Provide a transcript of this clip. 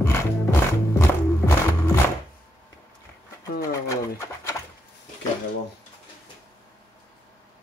Valami kehe van.